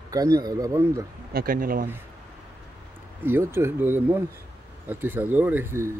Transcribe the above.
Caña a lavanda. A caña lavanda. Y otros, los demás, atizadores y.